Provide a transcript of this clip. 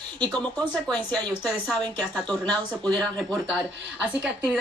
Y como consecuencia, y ustedes saben que hasta tornados se pudieran reportar. Así que actividad.